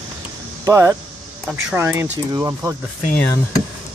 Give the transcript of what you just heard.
But I'm trying to unplug the fan.